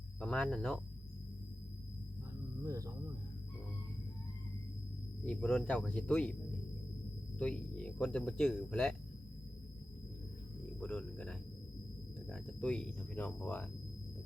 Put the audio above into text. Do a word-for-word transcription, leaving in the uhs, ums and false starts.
ประมาณนั้นเนาะ มันมือสองมือ อืมอีกบ่โดนเจ้าก็สิตุ้ยบัดนี้ตุ้ยคนจะบ่จื้อพุ่นแหละอีกบ่โดนก็ได้แต่ก็อาจจะตุ้ยนะพี่น้องเพราะว่า